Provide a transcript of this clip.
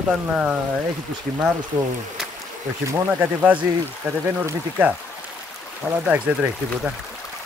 Όταν έχει τους χειμάρρους το χειμώνα κατεβαίνει ορμητικά. Αλλά εντάξει, δεν τρέχει τίποτα.